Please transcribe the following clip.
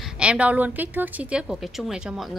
Em đo luôn kích thước chi tiết của cái chung này cho mọi người.